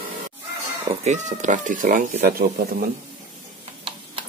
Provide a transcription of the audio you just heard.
Oke, setelah diselang kita coba teman.